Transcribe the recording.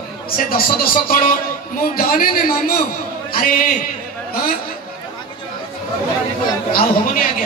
ସେ ଦଶ ଦୋଷ କଣ? ମୁଁ ଜାଣିନି ମାମୁଁ। ଆରେ। ହଁ। ଆଉ ହବନି ଆଜ୍ଞା।